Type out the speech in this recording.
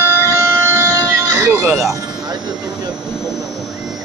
6个的，还是中间普通的。